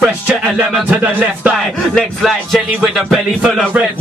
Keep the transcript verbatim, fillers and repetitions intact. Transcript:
Fresh jet of lemon to the left eye. Legs like jelly with a belly full of red.